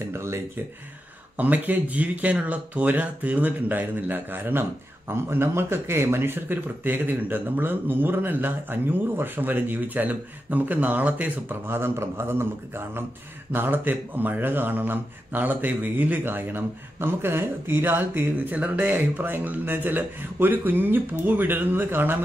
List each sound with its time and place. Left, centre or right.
0.0 s a sound: right
1.3 s speech: right
5.0 s speech: right
12.0 s speech: right